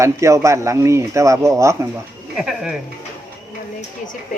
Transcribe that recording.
ฝันเกี่ยวบ้านหลังนี้ แต่ว่าบ่ออกแม่นบ่ เออ บ้านเลขที่ 18